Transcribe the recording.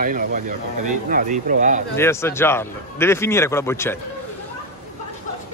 Io non la voglio la coca, no, devi provare. Devi assaggiarlo. Deve finire quella boccetta.